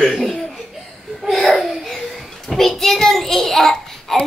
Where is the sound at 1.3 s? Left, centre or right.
Centre.